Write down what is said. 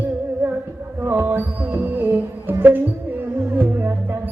อกก่อนที่จะเลือกจะ